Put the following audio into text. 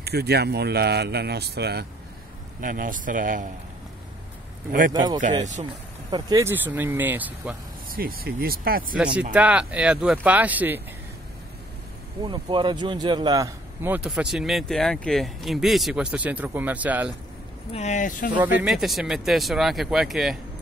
Chiudiamo la nostra Guardavo che, reportage. Insomma, i parcheggi sono immensi qua. Sì, gli spazi La non città è a due passi, uno può raggiungerla molto facilmente anche in bici questo centro commerciale. Probabilmente se mettessero anche qualche